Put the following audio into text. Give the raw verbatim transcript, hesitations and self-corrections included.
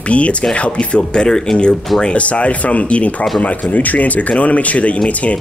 B. It's gonna help you feel better in your brain. Aside from eating proper micronutrients, you're gonna wanna make sure that you maintain a